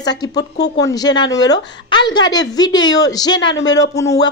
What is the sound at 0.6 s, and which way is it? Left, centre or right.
Speech, left.